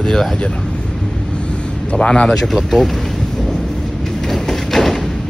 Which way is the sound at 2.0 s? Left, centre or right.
Left.